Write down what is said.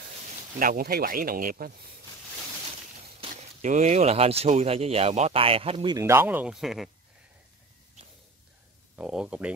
Đâu cũng thấy bẫy đồng nghiệp hết. Chủ yếu là hên xui thôi chứ giờ bó tay hết biết đường đón luôn. Ủa, cục điện.